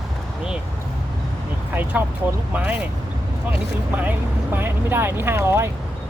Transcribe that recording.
นี่ ใครชอบโทนลูกไม้เนี่ยก็อันนี้เป็นลูกไม้ลูกไม้อันนี้ไม่ได้อันนี้500